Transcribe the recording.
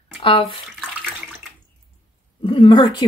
of Mercury.